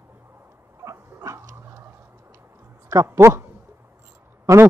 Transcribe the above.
Escapou. Ah, não.